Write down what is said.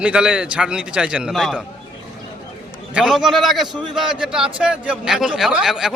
আপনি তাহলে ছাড় নিতে চাইছেন না, তাই তো? জনগণের আগে সুবিধা যেটা আছে যে এখন ন্যায্য ভাড়া। এখন।